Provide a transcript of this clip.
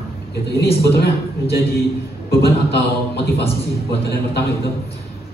Gitu. Ini sebetulnya menjadi beban atau motivasi sih buat kalian pertama itu.